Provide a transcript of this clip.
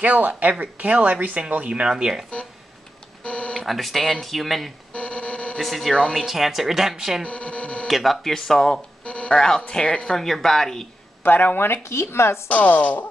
Kill every single human on the earth. Understand, human? This is your only chance at redemption. Give up your soul, or I'll tear it from your body. But I want to keep my soul.